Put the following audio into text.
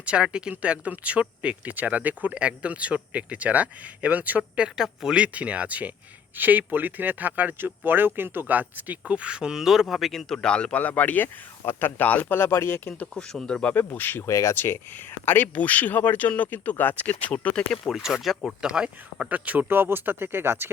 চারাটি কিন্তু একদম ছোট্ট একটি চারা, দেখুন একদম ছোট্ট একটি চারা এবং ছোট্ট একটা পলিথিনে আছে। সেই পলিথিনে থাকার পরেও কিন্তু গাছটি খুব সুন্দরভাবে কিন্তু ডালপালা বাড়িয়ে, অর্থাৎ ডালপালা বাড়িয়ে কিন্তু খুব সুন্দরভাবে বুশি হয়ে গেছে। আর এই বুশি হবার জন্য কিন্তু গাছকে ছোট থেকে পরিচর্যা করতে হয়, অর্থাৎ ছোট অবস্থা থেকে গাছকে।